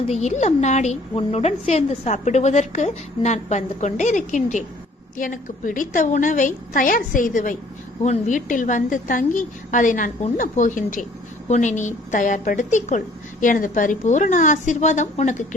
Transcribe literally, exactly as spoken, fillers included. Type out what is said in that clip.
இல்லம் நாடி உன்னுடன் சேர்ந்து சாப்பிடுவதற்கு நான் வந்து கொண்டே இருக்கின்றேன். எனக்கு பிடித்த உணவை தயார் செய்து வை. உன் வீட்டில் வந்து தங்கி அதை நான் உண்ணப் போகின்றேன். உன்னை நீ தயார்படுத்திக் கொள். எனது பரிபூரண ஆசீர்வாதம் உனக்கு.